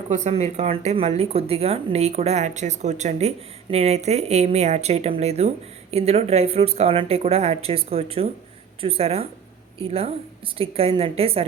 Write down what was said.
కోసం మీరు కావాలంటే మళ్ళీ కొద్దిగా నెయ్యి కూడా యాడ్ చేసుకోవచ్చండి. నేనైతే ఏమీ యాడ్ చేయటం లేదు. ఇందులో డ్రై ఫ్రూట్స్ కావాలంటే కూడా యాడ్ చేసుకోవచ్చు. చూసారా, ఇలా స్టిక్ అయిందంటే సరి.